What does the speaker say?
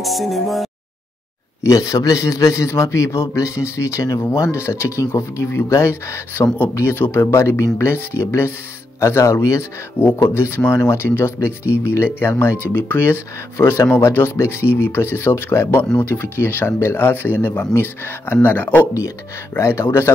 Cinema. Yes, so blessings, blessings, my people. Blessings to each and every one. Just a check-in to give you guys some updates. Hope everybody been blessed. Stay blessed. As always, woke up this morning watching Just Blex TV. Let the Almighty be praised. First time over Just Blex TV, press the subscribe button, notification bell. Also, you never miss another update. Right? I would just